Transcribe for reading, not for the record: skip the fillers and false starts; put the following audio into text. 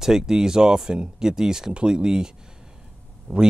Take these off and get these completely